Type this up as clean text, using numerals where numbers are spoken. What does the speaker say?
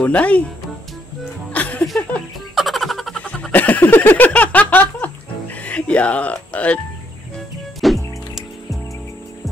Unay. Ya.